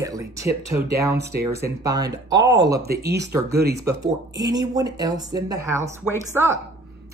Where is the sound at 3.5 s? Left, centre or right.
Right.